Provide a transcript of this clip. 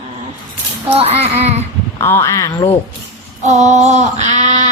ออาอา ออ่างลูก ออา